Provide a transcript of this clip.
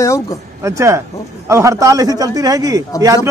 और का। अच्छा, अब हड़ताल ऐसी चलती रहेगी? यात्रियों।